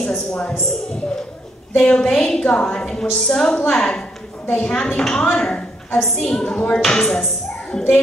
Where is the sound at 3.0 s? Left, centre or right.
Centre.